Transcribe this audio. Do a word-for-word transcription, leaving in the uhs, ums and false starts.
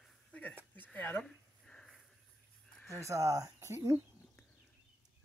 Look at, there's Adam. There's uh, Keaton.